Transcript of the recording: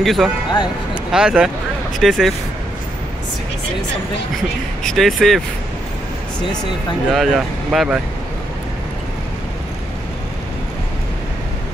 Thank you, sir. Hi. Hi, sir. Stay safe. Say something. Stay safe. Stay safe. Thank you. Yeah. Bye bye.